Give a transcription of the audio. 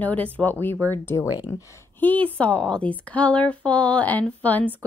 Noticed what we were doing. He saw all these colorful and fun